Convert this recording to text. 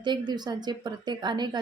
प्रत्येक दिवसाचे प्रत्येक अनेक.